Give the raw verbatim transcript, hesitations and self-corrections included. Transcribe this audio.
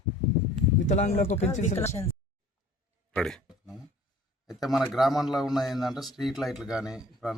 వికలాంగులకు pension. Ready. అయితే మన గ్రామంలో ఉన్న ఏంటంటే స్ట్రీట్ లైట్లు కానీ. ఇప్పుడు.